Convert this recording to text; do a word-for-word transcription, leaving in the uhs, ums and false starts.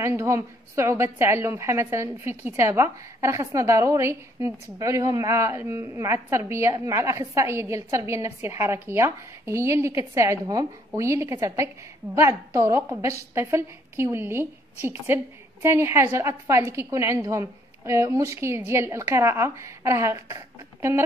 عندهم صعوبة التعلم بحال مثلا في الكتابة، راه خاصنا ضروري نتبعوا لهم مع مع التربية، مع الاخصائيه ديال التربية النفسية الحركية، هي اللي كتساعدهم وهي اللي كتعطيك بعض الطرق باش الطفل كيولي تيكتب. ثاني حاجة، الأطفال اللي كيكون عندهم مشكل ديال القراءة راه.